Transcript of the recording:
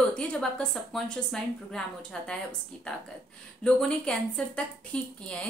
होती है जब आपका subconscious mind programme हो जाता है उसकी ताकत। लोगों ने कैंसर तक ठीक किए हैं।